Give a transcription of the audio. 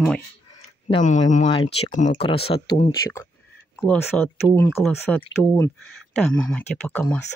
Мой, да, мой мальчик, мой красотунчик. Красотун, красотун. Да, мама тебе пока массаж.